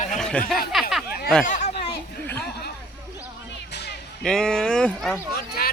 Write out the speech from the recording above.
มา เออ เอา